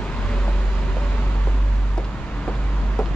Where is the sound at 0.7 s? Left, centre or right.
Left.